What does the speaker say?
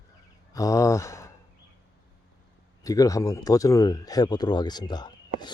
이걸 한번 도전을 해 보도록 하겠습니다.